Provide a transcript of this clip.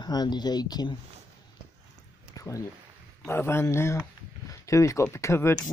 Hand is aching. Trying my van now. Two, it's got to be covered.